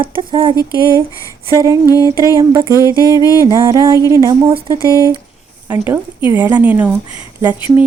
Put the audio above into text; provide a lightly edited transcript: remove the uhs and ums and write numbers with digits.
సాధికే శరణ్యే త్రయంబకే దేవి నారాయణి నమోస్తుతే అంటూ ఈవేళ నేను లక్ష్మీ.